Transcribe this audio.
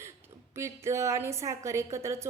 पीठ आणि साखर एकत्र.